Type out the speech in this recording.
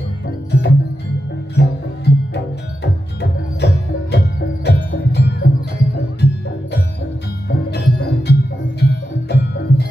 (no speech)